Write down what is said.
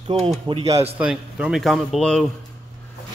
Cool. What do you guys think? Throw me a comment below.